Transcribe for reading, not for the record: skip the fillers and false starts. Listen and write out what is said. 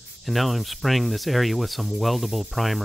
And now I'm spraying this area with some weldable primer.